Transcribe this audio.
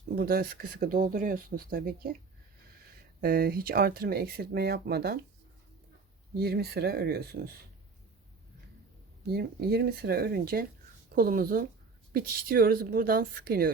Burada sıkı sıkı dolduruyorsunuz tabii ki. Hiç artırma eksiltme yapmadan 20 sıra örüyorsunuz. 20 sıra örünce kolumuzu bitiştiriyoruz. Buradan sık iğne.